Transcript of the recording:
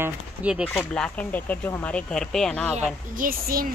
ये देखो black and decker जो हमारे घर पे है ना ओवन, ये सेम।